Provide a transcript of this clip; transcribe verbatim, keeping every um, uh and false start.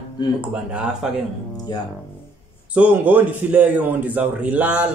Mm. Ugqiba ndafa ke ngoku. Yeah. So ngoku ndifile ke ngoku ndizawurilala.